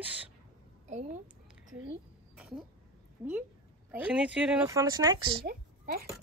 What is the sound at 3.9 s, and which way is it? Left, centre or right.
Speech, centre.